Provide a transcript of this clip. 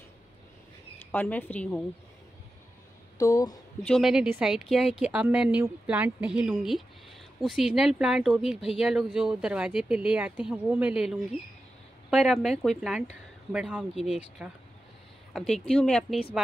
और मैं फ्री हूँ। तो जो मैंने डिसाइड किया है कि अब मैं न्यू प्लांट नहीं लूँगी, वो सीजनल प्लांट वो भी भैया लोग जो दरवाजे पे ले आते हैं वो मैं ले लूँगी, पर अब मैं कोई प्लांट बढ़ाऊँगी नहीं एक्स्ट्रा। अब देखती हूँ मैं अपनी इस बार।